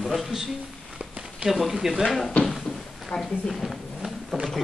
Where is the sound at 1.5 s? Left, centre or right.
Centre.